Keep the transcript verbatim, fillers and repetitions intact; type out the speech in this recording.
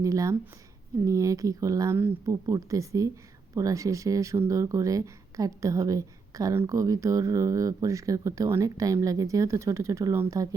নিলাম, নিয়ে কি করলাম, পুড়তেছি। পোড়া শেষে সুন্দর করে কাটতে হবে, কারণ কবিতর পরিষ্কার করতে অনেক টাইম লাগে, যেহেতু ছোট ছোট লোম থাকে।